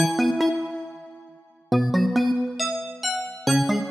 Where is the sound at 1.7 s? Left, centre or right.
Centre.